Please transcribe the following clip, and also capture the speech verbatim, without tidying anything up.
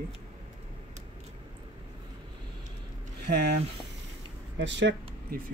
And let's check if you.